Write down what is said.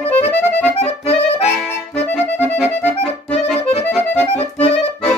(no speech)